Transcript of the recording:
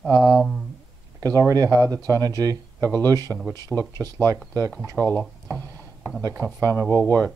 Because I already had the Turnigy Evolution, which looked just like the controller, and they confirm it will work.